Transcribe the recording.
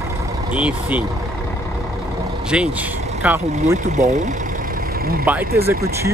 Enfim. Gente, carro muito bom, um baita executivo.